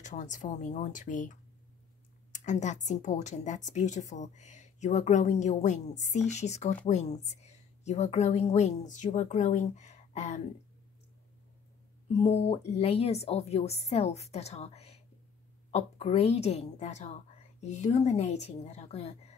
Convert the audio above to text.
Transforming, aren't we? And that's important. That's beautiful. You are growing your wings. See, she's got wings. You are growing wings. You are growing more layers of yourself that are upgrading, that are illuminating, that are going to